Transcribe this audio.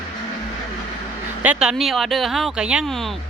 แต่ตอนนี้ออเดอร์เฮาก็ยัง